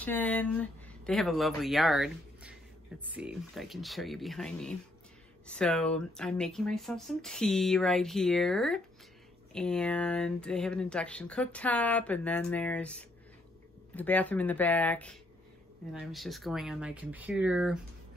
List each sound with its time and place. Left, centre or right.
0.0 s speech: centre